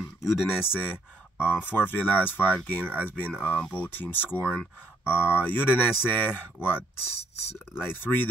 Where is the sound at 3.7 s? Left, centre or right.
Left.